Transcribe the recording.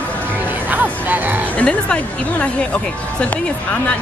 Period. I hope that. And then it's like, even when I hear, okay, so the thing is, I'm not